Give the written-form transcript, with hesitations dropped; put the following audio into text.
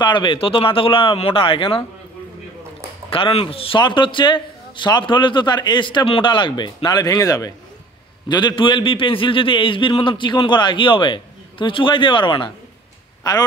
বাড়বে তত মাথাগুলো মোটা হয়। কেন? কারণ সফট হচ্ছে, সফট হলে তো তার এজটা মোটা লাগবে, নাহলে ভেঙে যাবে। যদি 12B pencil যদি HBর মতন চিকন করা হয় কী হবে? তুমি চুকাইতে পারবে না। আর।